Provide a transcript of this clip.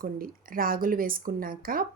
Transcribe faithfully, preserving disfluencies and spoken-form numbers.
రాగులు వేసుకున్నాక.